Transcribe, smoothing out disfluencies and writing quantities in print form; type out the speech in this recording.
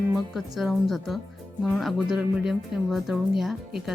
मग कच्चं राहून जातं, म्हणून अगोदर मीडियम फ्लेमवर तळून घ्या. एका.